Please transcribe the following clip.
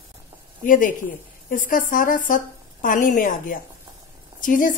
ये देखिए, इसका सारा सत पानी में आ गया। चीजें।